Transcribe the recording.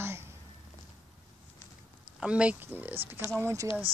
I'm making this because I want you guys.